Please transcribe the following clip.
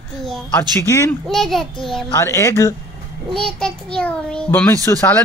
और चिकन नहीं देती है। और एग नहीं देती है मम्मी। मम्मी सालन।